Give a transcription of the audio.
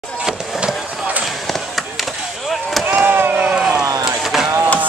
Oh my God.